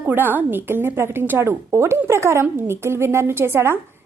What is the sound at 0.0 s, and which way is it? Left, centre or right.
A woman's voice, right.